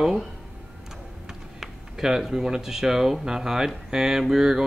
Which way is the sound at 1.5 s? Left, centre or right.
Centre.